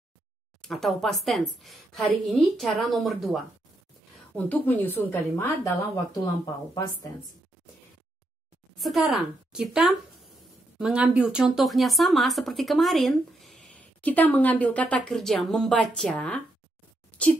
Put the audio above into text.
atau past tense. Hari ini cara nomor 2 untuk menyusun kalimat dalam waktu lampau, past tense. Sekarang kita mengambil contohnya sama seperti kemarin. Kita mengambil kata kerja membaca.